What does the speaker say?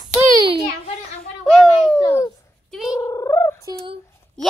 Okay, I'm gonna wear my clothes. 3, 2.